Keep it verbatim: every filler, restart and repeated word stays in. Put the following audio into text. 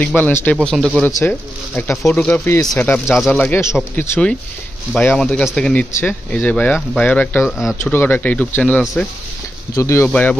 Sigma লেন্সটাই পছন্দ করেছে। একটা photography set up যা যা লাগে সব কিছুই ভাইয়া আমাদের কাছ থেকে নিচ্ছে। এই যে ভাইয়া, ভাইয়ারও একটা ছোটোখাটো একটা ইউটিউব চ্যানেল আছে, যদিও ভাইয়া।